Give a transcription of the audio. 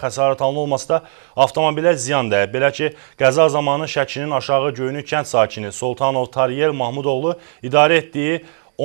Xəsarət alan olmasa da avtomobilə ziyan dəyib. Belə ki, qəza zamanı Şəkinin Aşağı Göynük kənd sakini Soltanov Tariyel Mahmudoğlu idarə etdiyi